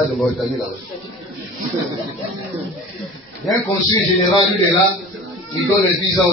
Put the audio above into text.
De Mauritanie là-bas. Il y a un consul général, lui, il est là, il donne les visas.